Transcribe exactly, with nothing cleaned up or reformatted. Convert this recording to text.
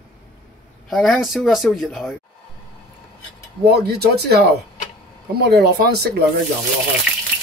輕輕燒一燒熱佢。鑊熱咗之後，咁我哋落翻適量嘅油落去。